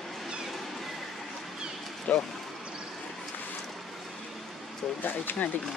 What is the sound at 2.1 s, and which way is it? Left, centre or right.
Speech, left.